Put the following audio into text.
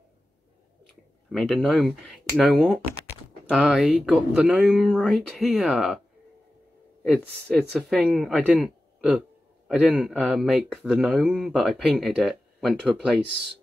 I made a gnome. You know what? I got the gnome right here. It's a thing I didn't make the gnome, but I painted it. Went to a place.